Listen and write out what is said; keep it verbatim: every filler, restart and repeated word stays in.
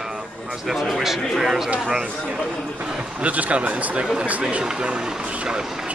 Um, I was definitely wishing for as I was running. Is it just kind of an instinct, instinctual thing where you're just trying to